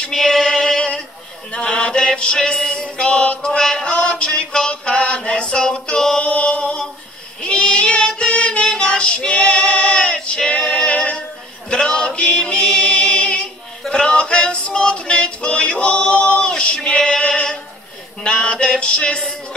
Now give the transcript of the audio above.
Uśmiech. Nade wszystko Twe oczy kochane są tu i jedyny na świecie, drogi mi, trochę smutny Twój uśmiech. Nade wszystko.